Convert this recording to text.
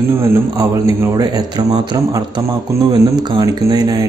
ന്നുവെന്നും അവൾ നിങ്ങളോട് എത്രമാത്രം അർത്ഥമാക്കുന്നുവെന്നും കാണിക്കുന്നതിനായിട്ട്.